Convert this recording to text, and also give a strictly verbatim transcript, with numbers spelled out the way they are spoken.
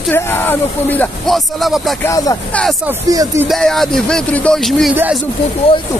Reais, meu família. Você leva pra casa essa Fiat Idea Adventure dois mil e dez um ponto oito.